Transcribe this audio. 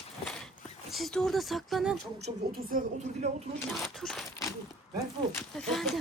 Siz de orada saklanın. Çabuk çabuk otur sen, otur Dila, otur otur. Otur. Berfu. Efendim.